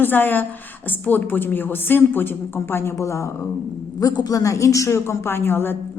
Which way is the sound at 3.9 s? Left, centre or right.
Left.